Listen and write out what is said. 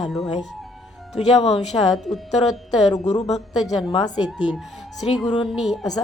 झालो आहे. तुझ्या वंशात उत्तरोत्तर गुरुभक्त जन्मास येतील. श्रीगुरूंनी असा.